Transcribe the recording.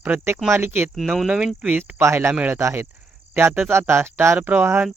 प्रत्येक मालिकेत नवनवीन ट्विस्ट पाहायला मिळत आहेत. त्यातच आता स्टार प्रवाह.